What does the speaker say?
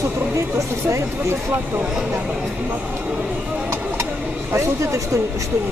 500 рублей то, что стоит здесь. Платок. Да. А с вот этой что?